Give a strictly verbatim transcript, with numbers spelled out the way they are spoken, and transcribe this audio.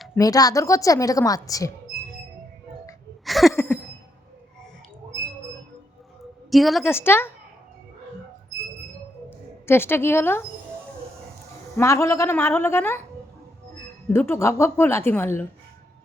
মেয়েটা আদর করছে আর মেয়েটাকে মারছে। কি হলো কেসটা? কেসটা কি হলো? মার হলো কেন? মার হলো কেন? দুটো ঘপ ঘপ করে লাথি মারলো।